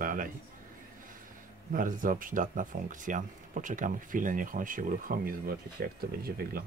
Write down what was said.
Dalej. Bardzo przydatna funkcja. Poczekamy chwilę, niech on się uruchomi, zobaczycie, jak to będzie wyglądać.